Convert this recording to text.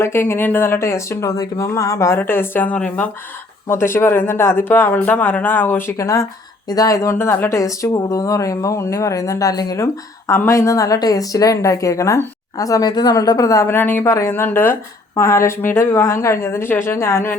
എങ്ങനെയുണ്ട്, നല്ല ടേസ്റ്റ് ഉണ്ടോയെന്ന് ചോദിക്കുമ്പം ആ ഭാര ടേസ്റ്റാന്ന് പറയുമ്പം മുത്തശ്ശി പറയുന്നുണ്ട്, അതിപ്പോൾ അവളുടെ മരണം ആഘോഷിക്കണ ഇതായതുകൊണ്ട് നല്ല ടേസ്റ്റ് കൂടുമെന്ന് പറയുമ്പോൾ ഉണ്ണി പറയുന്നുണ്ട്, അല്ലെങ്കിലും അമ്മ ഇന്ന് നല്ല ടേസ്റ്റിലാണ് ഉണ്ടാക്കിയേക്കണേ. ആ സമയത്ത് നമ്മളുടെ പ്രതാപനാണെങ്കിൽ പറയുന്നുണ്ട്, മഹാലക്ഷ്മിയുടെ വിവാഹം കഴിഞ്ഞതിന് ശേഷം ഞാനും